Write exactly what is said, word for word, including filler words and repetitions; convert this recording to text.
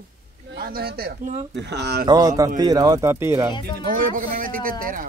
Ah, no es entera. No. Otra tira, otra tira. No, yo porque me metiste entera.